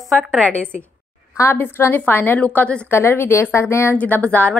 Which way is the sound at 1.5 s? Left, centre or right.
Left.